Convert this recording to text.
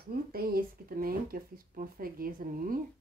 Tem esse aqui também, que eu fiz pra uma freguesa minha.